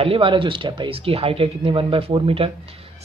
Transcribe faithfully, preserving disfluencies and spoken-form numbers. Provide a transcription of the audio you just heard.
पहले वाला जो स्टेप है इसकी हाइट है कितनी, one by four metre.